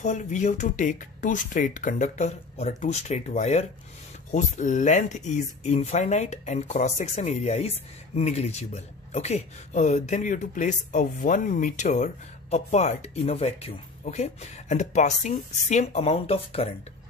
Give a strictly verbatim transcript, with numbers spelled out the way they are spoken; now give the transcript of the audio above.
All, we have to take two straight conductor or a two straight wire whose length is infinite and cross section area is negligible. Okay, uh, then we have to place a one meter apart in a vacuum. Okay, and the passing same amount of current.